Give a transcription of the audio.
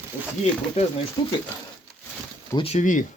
Цієї крутезної штуки плечові.